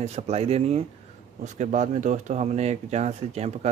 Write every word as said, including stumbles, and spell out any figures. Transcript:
Supply देनी है। उसके बाद में दोस्तों हमने एक जहाँ से जंप कर।